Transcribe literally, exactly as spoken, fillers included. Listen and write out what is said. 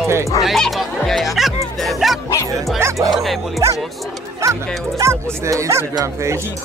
Okay. Yeah, yeah. Use their U K Bully Force. U K underscore Bully It's their Instagram page.